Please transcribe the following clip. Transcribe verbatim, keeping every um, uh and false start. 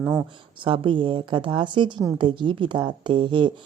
Sub ഏകതാ സെ ജിന്ദഗി ബിതാത്തേ ഹേ.